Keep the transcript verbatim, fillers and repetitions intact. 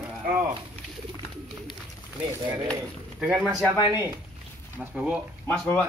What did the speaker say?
Oh. Ini, dengan ini. Dengan Mas siapa ini? Mas Bowo. Mas Bowo.